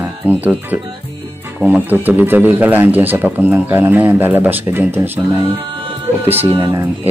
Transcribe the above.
Kung magtutuloy-tuloy ka lang dyan sa papuntang kanan na yan, lalabas ka dyan sa may opisina ng